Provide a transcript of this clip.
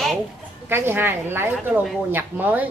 Cũ. Cái thứ hai, lấy cái logo nhập mới.